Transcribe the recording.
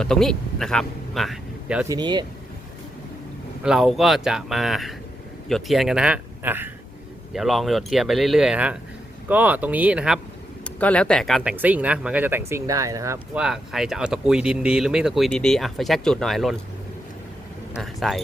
ตรงนี้นะครับมาเดี๋ยวทีนี้ เราก็จะมา หยดเทียนกันนะฮะอ่ะ เดี๋ยวลองหยดเทียนไปเรื่อยๆนะฮะก็ตรงนี้นะครับ ก็แล้วแต่การแต่งซิ่งนะมันก็จะแต่งซิ่งได้นะครับ ว่าใครจะเอาตะกุยดินดีหรือไม่ตะกุยดินดีอ่ะไฟแช็กจุดหน่อยลน อ่ะใส่